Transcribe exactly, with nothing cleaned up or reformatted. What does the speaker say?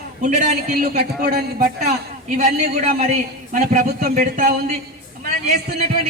ఉండడానికి ఇల్లు, కట్టుకోవడానికి బట్ట, ఇవన్నీ కూడా మరి మన ప్రభుత్వం పెడతా ఉంది. మనం చేస్తున్నటువంటి.